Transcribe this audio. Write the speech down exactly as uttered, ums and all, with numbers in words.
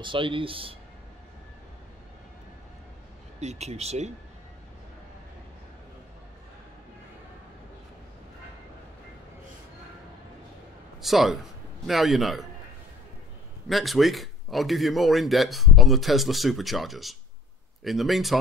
Mercedes E Q C. So, now you know. Next week, I'll give you more in-depth on the Tesla superchargers. In the meantime,